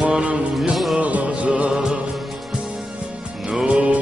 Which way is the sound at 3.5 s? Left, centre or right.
Right.